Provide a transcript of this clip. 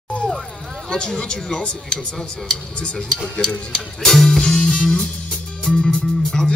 Quand tu veux, tu le lances et puis comme ça, tu sais, ça joue quoi. Il y a la musique. Alors,